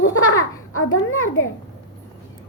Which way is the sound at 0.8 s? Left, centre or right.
Left.